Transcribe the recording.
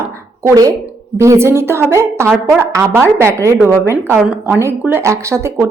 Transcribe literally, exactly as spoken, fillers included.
করে ভেজে নিতে হবে, তারপর আবার ব্যাটারে ডোবাবেন, কারণ অনেকগুলো একসাথে।